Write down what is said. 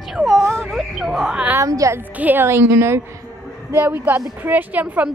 You want? What you want? I'm just kidding. There we got the Christian from.